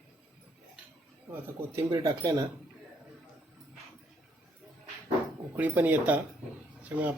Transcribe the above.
आता कोथिंबीर टाकल्या ना, उकळी पण येता, त्याच्यामुळे.